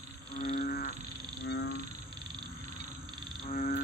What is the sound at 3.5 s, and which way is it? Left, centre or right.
Frog, left.